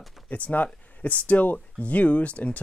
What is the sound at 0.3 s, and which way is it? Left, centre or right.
Speech, left.